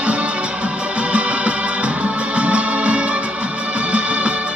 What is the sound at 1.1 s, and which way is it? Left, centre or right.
Music, right.